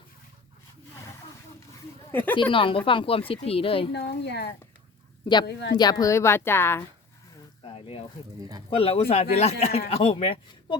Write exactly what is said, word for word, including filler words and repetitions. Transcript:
สิทธิ์น้องบ่ฟังความสิทธิเลย น้องอย่า อย่าอย่าเผยวาจา ตายแล้ว คนละอุตส่าห์สิรักเอาไหมพวก